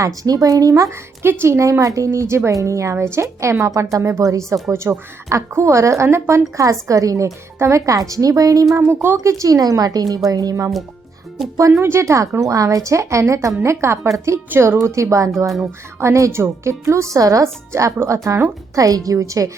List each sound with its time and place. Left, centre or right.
0.0 s speech: right
0.7 s a woman's voice: right
8.9 s speech: right
9.1 s speech: right
11.5 s a woman's voice: right